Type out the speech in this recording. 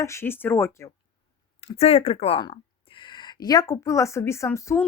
6 років. Це як реклама. Я купила собі Samsung.